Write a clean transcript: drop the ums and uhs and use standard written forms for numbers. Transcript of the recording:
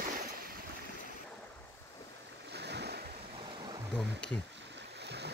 Domki.